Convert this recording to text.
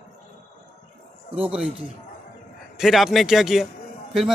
रोक रही थी। फिर आपने क्या किया? फिर मैं।